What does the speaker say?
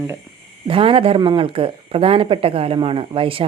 ദാനധർമ്മങ്ങൾക്ക് പ്രധാനപ്പെട്ട കാലമാണ് വൈശാഖ.